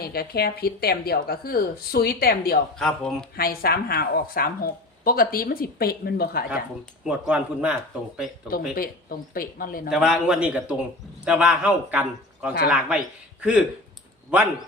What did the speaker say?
นี่ก็แค่ผิดแต้มเดียวก็คือ สุยแต้มเดียว ครับผม ให้35ออก36ปกติมันสิเป๊ะแมันบ่ค่ะอาจารย์ ครับผมงวดก่อนพุ่นมาตรงเป๊ะตรงเป๊ะ ตรงเป๊ะตรงเป๊ะมันเลยเนาะ แต่ว่างวดนี้ก็ตรง แต่ว่าเฮากันกองสลากไว้คือวัน